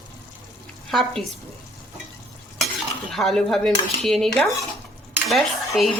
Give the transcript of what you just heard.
Half teaspoon. ভালোভাবে মিশিয়ে নিলাম। ব্যাস, এই।